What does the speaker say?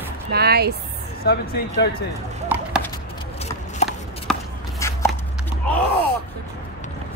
Nice. 17-13. Oh!